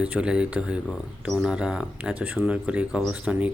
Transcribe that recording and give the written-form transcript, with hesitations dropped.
চলে যেতে হইব। তো ওনারা এত সুন্দর করে কবরস্থান।